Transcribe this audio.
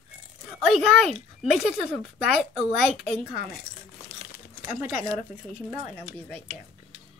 Oh, you guys, make sure to subscribe, like, and comment. And put that notification bell, and I'll be right there.